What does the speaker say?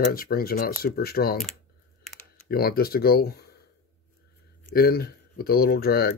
Springs are not super strong. You want this to go in with a little drag.